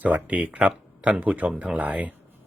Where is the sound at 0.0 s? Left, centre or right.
Right.